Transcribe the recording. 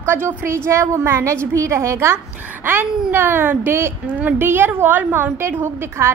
आपका जो फ्रिज है वो मैनेज भी रहेगा। And dear wall mounted hook दिखा।